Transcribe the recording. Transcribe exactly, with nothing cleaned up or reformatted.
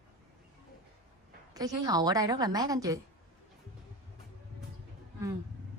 Cái khí hậu ở đây rất là mát anh chị. Ừ.